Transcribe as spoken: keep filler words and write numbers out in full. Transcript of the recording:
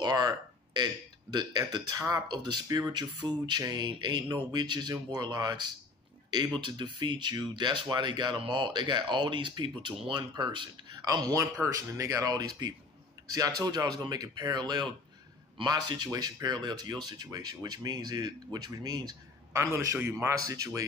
Are at the at the top of the spiritual food chain. Ain't no witches and warlocks able to defeat you. That's why they got them all. They got all these people to one person. I'm one person and they got all these people. See, I told you I was gonna make it parallel, my situation parallel to your situation, which means it, which means I'm gonna show you my situation.